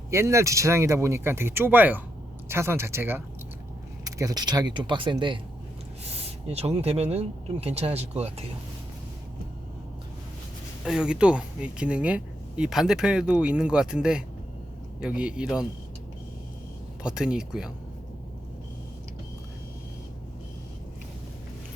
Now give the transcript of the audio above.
옛날 주차장이다 보니까 되게 좁아요, 차선 자체가. 그래서 주차하기 좀 빡센데 적응되면은 좀 괜찮아질 것 같아요. 여기 또 이 기능에 이 반대편에도 있는 것 같은데 여기 이런 버튼이 있고요.